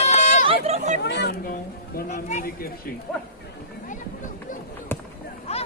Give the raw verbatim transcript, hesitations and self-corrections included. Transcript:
गाउँ बनाम मिरिक एफसी।